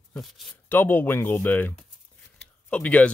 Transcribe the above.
Double Wingle day. Hope you guys